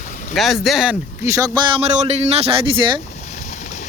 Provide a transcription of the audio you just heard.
গাছ দেখেন, কৃষক ভাই আমার অলরেডি নাশায় দিছে।